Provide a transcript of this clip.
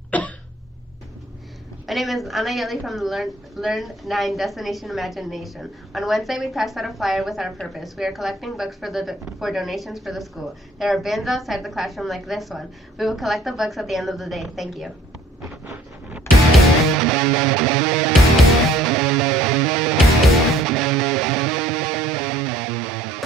My name is Anayeli from the Learn 9 Destination Imagination. On Wednesday, we passed out a flyer with our purpose. We are collecting books for donations for the school. There are bins outside the classroom like this one. We will collect the books at the end of the day. Thank you.